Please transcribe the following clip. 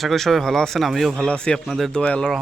আশা করি সবাই ভালো আছেন, আমিও ভালো আছি আপনাদের দোয়া আল্লাহর।